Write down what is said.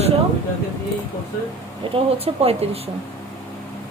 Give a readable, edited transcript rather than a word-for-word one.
এটা হচ্ছে 3500।